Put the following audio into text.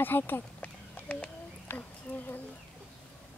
ไทยกัน